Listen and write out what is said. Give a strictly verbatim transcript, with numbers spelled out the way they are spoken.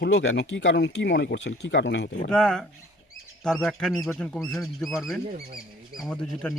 হলো কেন, কি কারণ, কি মনে করছেন, কি কারণে হতে পারে? এটা তার ব্যাখ্যা নির্বাচন কমিশনে দিতে পারবেন। আমাদের যেটা।